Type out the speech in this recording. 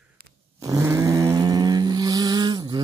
(no speech)